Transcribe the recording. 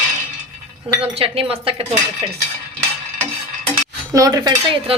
ಅಂದ್ರೆ ನಮ್ಮ ಚಟ್ನಿ ಮಸ್ತ್ ಆಕೈತೆ ನೋಡ್ರಿ ಫ್ರೆಂಡ್ಸ್. ನೋಡ್ರಿ ಫ್ರೆಂಡ್ಸ್, ಈ ಥರ.